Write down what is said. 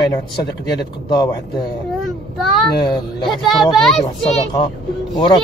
يعني واحد الصديق ديالي تقضى واحد الخروف ويدير واحد الصدقة وراه.